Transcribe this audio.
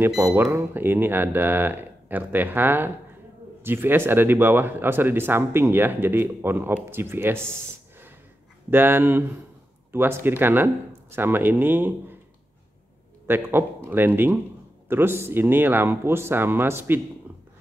Ini power, ini ada RTH, GPS ada di bawah, oh sorry, di samping ya, jadi on off GPS. Dan tuas kiri kanan, sama ini take off landing, terus ini lampu sama speed.